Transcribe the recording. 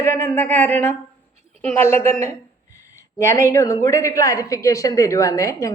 വരാൻ എന്താ കാരണം? നല്ലതന്നെ. ഞാൻ അതിനൊന്നും കൂടി ഒരു ക്ലാരിഫിക്കേഷൻ തരുവാന്നേ.